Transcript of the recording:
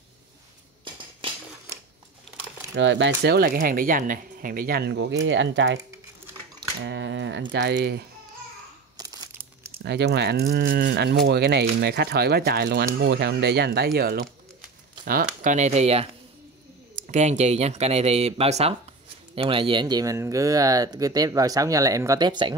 Rồi ba xếu là cái hàng để dành này, hàng để dành của cái anh trai. Anh trai nói chung là anh mua cái này mà khách hỏi quá trời luôn, anh mua xong anh để dành tới giờ luôn. Đó, con này thì cái hàng chì nha, cái này thì bao sống. Nhưng mà gì anh chị mình cứ test bao sống nha, là em có test sẵn.